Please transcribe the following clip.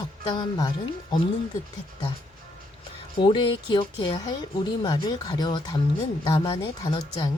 적당한 말은 없는 듯했다. 오래 기억해야 할 우리말을 가려 담는 나만의 단어장이.